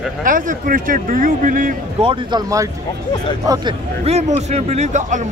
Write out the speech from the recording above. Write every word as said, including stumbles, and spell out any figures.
As a Christian, do you believe God is Almighty? Of course I do. Okay, we Muslims believe the Almighty.